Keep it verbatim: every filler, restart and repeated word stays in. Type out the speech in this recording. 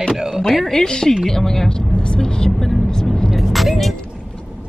I know. Where is she? Oh my gosh.